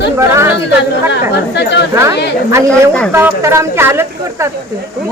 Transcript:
आनी हे उदका वखदार आमची हालत करतात.